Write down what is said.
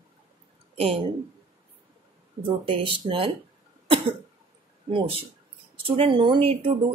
in rotational motion. Student, no need to do.